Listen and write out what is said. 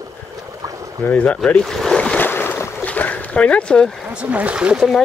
No, he's not ready. I mean, that's a nice